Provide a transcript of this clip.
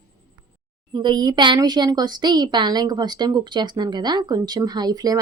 ఇంకా ఈ ప్యాన్ విషయానికి వస్తే ఈ ప్యాన్లో ఇంకా first time cook చేస్తున్నాను కదా, కొంచెం హై ఫ్లేమ్.